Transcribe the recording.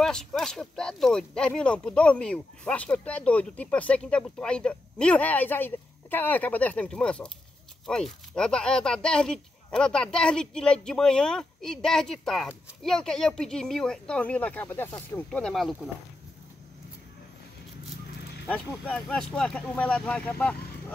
Eu acho que tu é doido. 10 mil não, por 2 mil. Eu acho que tu é doido. Tipo, eu sei que ainda botou ainda R$ 1.000 ainda. Acaba dessa não é muito mansa, ó. Olha aí, ela dá 10 litros, ela dá 10 litros de leite de manhã e 10 de tarde. E eu pedi 1.000, 2 mil na caba dessa, acho que eu não tô, não é maluco não. Acho que o melado vai acabar.